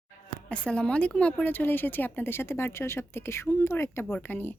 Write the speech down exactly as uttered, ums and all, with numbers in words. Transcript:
আসসালামু আলাইকুম আপুরা, চলে এসেছি আপনাদের সাথে ভার্চুয়াল সব থেকে সুন্দর একটা বোরকা নিয়ে।